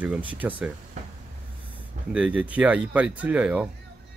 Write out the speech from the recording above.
지금 시켰어요. 근데 이게 기아 이빨이 틀려요.